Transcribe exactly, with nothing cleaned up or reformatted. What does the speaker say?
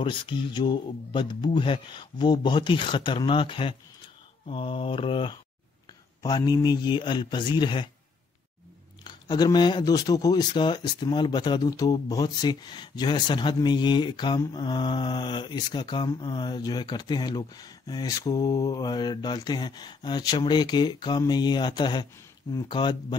और इसकी जो बदबू है वो बहुत ही ख़तरनाक है और पानी में ये अल्पज़ीर है। अगर मैं दोस्तों को इसका इस्तेमाल बता दूं तो बहुत से जो है सनहद में ये काम इसका काम जो है करते हैं लोग, इसको डालते हैं। चमड़े के काम में ये आता है, खाद।